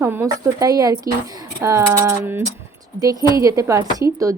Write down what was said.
সমস্তটাই আর কি দেখেই যেতে পারছি। তো।